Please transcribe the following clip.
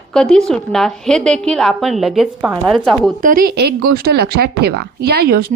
कधी सुटणार हे देखील आपण लगेच पाहणारच आहोत. तरी एक गोष्ट लक्षात ठेवा, या योजने.